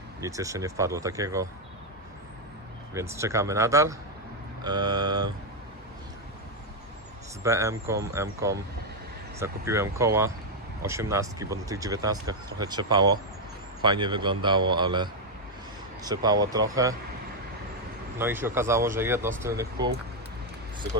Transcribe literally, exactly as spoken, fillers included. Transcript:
Nic jeszcze nie wpadło takiego, więc czekamy nadal. Eee, Z B M-ką, M-ką zakupiłem koła osiemnastki, bo na tych dziewiętnastkach trochę trzepało. Fajnie wyglądało, ale trzepało trochę. No i się okazało, że jedno z tylnych kół, tylko